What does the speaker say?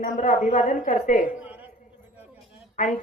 नम्र अभिवादन करते आणि.